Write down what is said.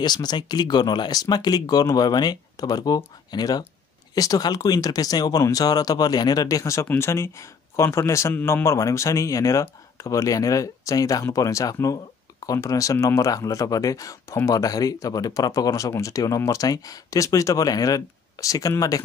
यसमा चाहिँ क्लिक गर्नुहोला। यसमा क्लिक गर्नुभयो भने तपाईहरुको यहाँनिर यस्तो खालको इन्टरफेस चाहिँ ओपन हुन्छ र तपाईहरुले यहाँनिर देख्न सक्नुहुन्छ नि कन्फर्मेसन नम्बर भनेको छ नि, यहाँनिर तपाईहरुले यहाँनिर चाहिँ राख्नुपर्ने हुन्छ। आफ्नो कन्फर्मेसन नम्बर राख्नुलाई तपाईहरुले फर्म भर्दाखेरि तपाईहरुले प्राप्त गर्न सक्नुहुन्छ त्यो नम्बर चाहिँ। त्यसपछि तपाईहरुले यहाँनिर सेकेन्डमा देख्न।